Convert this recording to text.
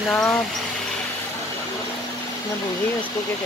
ना, मैं भूल गई हूँ उसको क्या।